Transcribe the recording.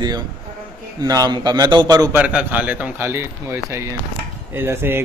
नाम का। मैं तो ऊपर ऊपर का खा लेता हूँ खाली, वही सही है। ये जैसे एक।